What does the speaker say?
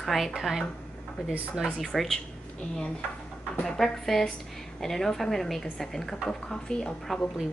Quiet time with this noisy fridge and make my breakfast. I don't know if I'm gonna make a second cup of coffee. I'll probably